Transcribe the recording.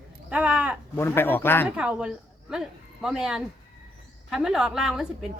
แต่ว่า บนไปออกล่าง มันเข้าบนมันบ่แมน คันมันออกล่างมันสิเป็น